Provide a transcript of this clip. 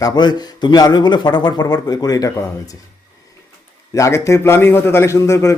তারপরে তুমি আসবে বলে ফটাফট ফটাফট করে এটা করা হয়েছে। যে আগের থেকে প্ল্যানিং হতো তাহলে সুন্দর করে।